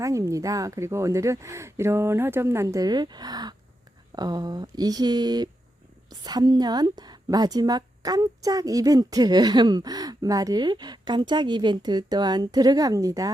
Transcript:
영상입니다. 그리고 오늘은 이런 허접난들 23년 마지막 깜짝 이벤트 말일 깜짝 이벤트 또한 들어갑니다.